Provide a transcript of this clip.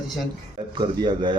कर दिया गया।